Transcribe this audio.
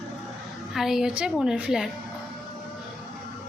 আর এই হচ্ছে বোনের ফ্ল্যাট।